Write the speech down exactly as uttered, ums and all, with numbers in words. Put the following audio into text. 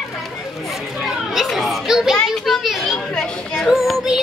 This is Scooby Dooby Doo. Scooby.